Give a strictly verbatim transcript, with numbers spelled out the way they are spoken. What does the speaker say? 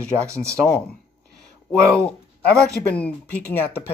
Jackson Storm? Well, I've actually been peeking at the